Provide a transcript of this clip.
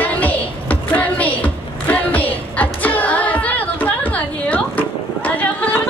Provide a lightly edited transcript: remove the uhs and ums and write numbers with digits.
Me, me, me, 아쭈. 아, 소리가 너무 빠른 거 아니에요? 다시 한번.